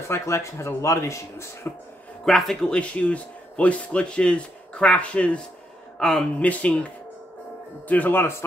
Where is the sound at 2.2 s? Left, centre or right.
Centre.